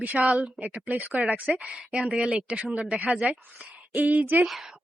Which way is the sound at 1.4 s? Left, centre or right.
Centre.